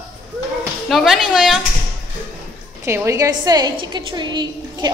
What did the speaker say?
No running, Leah. Okay, what do you guys say? Trick or treat. Okay.